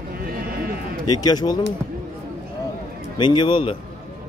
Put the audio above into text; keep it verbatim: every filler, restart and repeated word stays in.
Ikki yosh bo'ldimi? Menga bo'ldi.